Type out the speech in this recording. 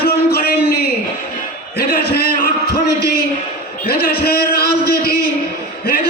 করেননি। এদেশের অর্থনীতি, এদেশের রাজনীতি।